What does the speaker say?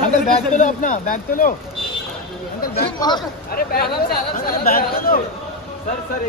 Uncle bag तो लो अपना, bag तो लो अंकल, बैग। अरे बैग तो लो। सर।